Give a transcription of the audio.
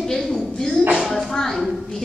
Hvilken viden og erfaring vi